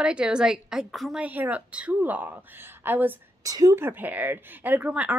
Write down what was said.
What I did was I grew my hair out too long. I was too prepared, and I grew my